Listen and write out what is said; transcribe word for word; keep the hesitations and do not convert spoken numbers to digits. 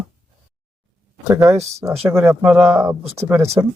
তো গাইস, আশা করি আপনারা বুঝতে পেরেছেন।